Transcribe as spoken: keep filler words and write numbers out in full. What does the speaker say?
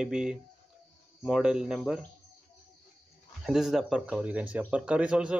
Maybe model number. And this is the upper cover. You can see upper cover is also